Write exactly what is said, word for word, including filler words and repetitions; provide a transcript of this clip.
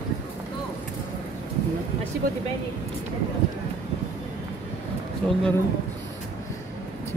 Onların.